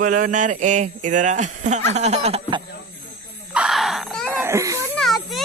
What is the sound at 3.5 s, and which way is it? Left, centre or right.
Wail, centre.